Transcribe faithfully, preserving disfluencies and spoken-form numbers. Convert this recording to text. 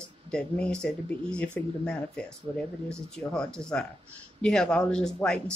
That means that it'll be easier for you to manifest whatever it is that your heart desire. You have all of this white and